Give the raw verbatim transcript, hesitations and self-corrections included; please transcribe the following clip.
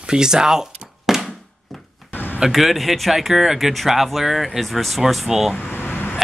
Peace out. A good hitchhiker, a good traveler is resourceful.